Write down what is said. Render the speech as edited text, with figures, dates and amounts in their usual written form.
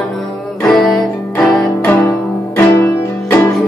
Of it at all.